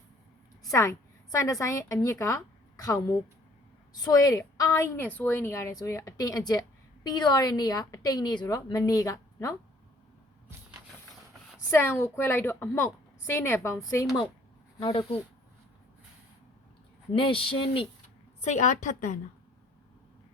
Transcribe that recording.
ဆိုင်ဆိုင်တစ်ဆိုင်ရဲ့အမြစ်ကခေါင်မိုးဆွဲတယ်အားကြီးနဲ့ဆွဲနေရတယ်ဆိုရင်အတင်းအကျပ်ပြီးသွားတဲ့နေ့ကအတိတ်နေ့ဆိုတော့မနေ့ကနော်ဆန်ကိုခွဲလိုက်တော့အမှုန့်ဆေးနဲ့ပေါင်းဆေးမှုန့်နောက်တစ်ခုနဲ့ရှင်းနိစိတ်အားထက်သန်တာ။